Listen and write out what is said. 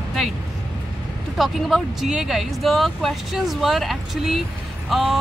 Right. So talking about GA guys, the questions were actually